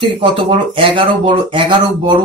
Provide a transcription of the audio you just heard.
থেকে কত বড়? 11 বড়, 11 বড়।